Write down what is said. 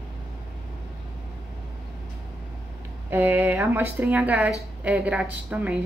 A amostrinha é grátis também,